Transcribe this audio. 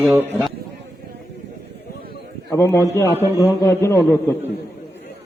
এবং মঞ্চে আসন গ্রহণ করার জন্য অনুরোধ করছি।